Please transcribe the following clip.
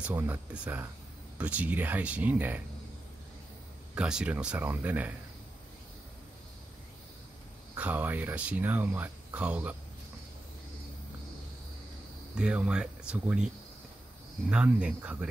そうになってさ、ブチギレ配信ね。ガシルのサロンでね。可愛らしいな、お前、顔が。で、お前、そこに何年隠れ